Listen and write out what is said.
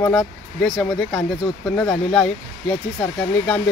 प्रमाणात देशामध्ये कांद्याचं उत्पन्न झालेलं आहे, याची सरकारने गांभीर्य.